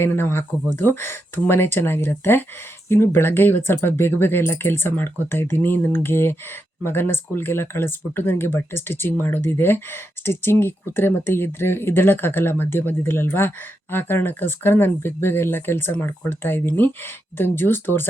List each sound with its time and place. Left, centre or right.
0.0 s speech: left